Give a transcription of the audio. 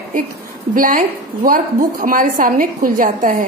एक blank workbook हमारे सामने खुल जाता है।